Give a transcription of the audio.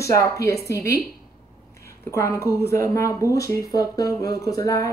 Shout PSTV. The Chronicles of My Bullshit, fucked up roller coaster life.